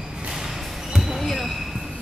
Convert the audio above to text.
我同意了。